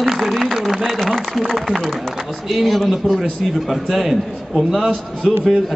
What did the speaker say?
Dat is de reden waarom wij de handschoen opgenomen hebben als enige van de progressieve partijen, om naast zoveel.